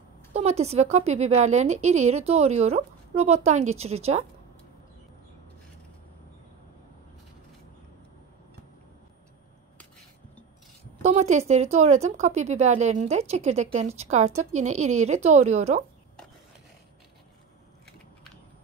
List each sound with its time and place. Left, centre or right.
0.3 s speech: right
11.0 s speech: right